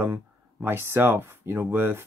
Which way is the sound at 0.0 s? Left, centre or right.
Right.